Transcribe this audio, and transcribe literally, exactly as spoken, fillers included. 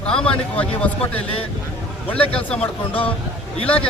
ಪ್ರಾಮಾಣಿಕವಾಗಿ ಹೊಸಕೋಟೆಯಲ್ಲಿ ಒಳ್ಳೆ ಕೆಲಸ ಮಾಡಿಕೊಂಡು ಇಲಾಖೆ.